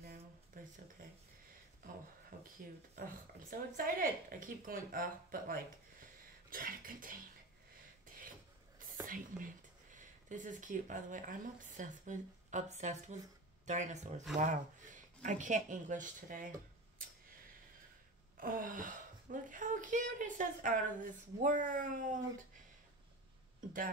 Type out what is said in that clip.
Now, but it's okay. Oh, how cute. Oh, I'm so excited. I keep going up, but like, I'm trying to contain the excitement. This is cute, by the way. I'm obsessed with dinosaurs. Wow. I can't English today. Oh, look how cute it says out of this world. That.